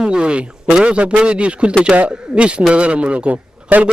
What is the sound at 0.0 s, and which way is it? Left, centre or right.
A man's voice, right.